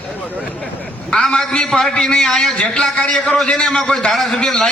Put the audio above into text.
આમ આદમી પાર્ટી નહીં, અહીંયા જેટલા કાર્યકરો છે ને એમાં કોઈ ધારાસભ્ય.